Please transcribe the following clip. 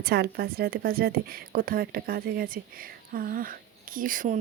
চাল পাজরাতে পাজরাতে কোথাও একটা কাজে গেছে। আহ কি সুন্দর।